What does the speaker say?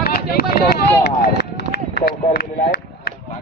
चौकार, चौकार गेलेला आहे.